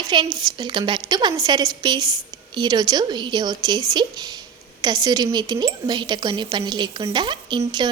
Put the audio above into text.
Friends, welcome back to Manasa recipes. ఈరోజు video వచ్చేసి కసూరి మేతిని బయట కొనే పని లేకుండా ఇంట్లో.